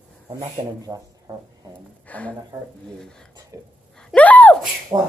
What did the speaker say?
I'm not gonna just hurt him. I'm gonna hurt you too. No! What?